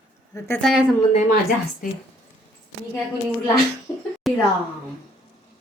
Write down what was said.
त्याचा काय संबंध आहे माझ्या हस्ते? मी काय कोणी उरला. श्रीराम.